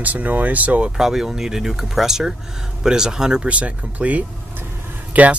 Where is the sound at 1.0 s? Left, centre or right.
Centre.